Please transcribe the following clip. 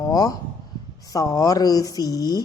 สอฤาษี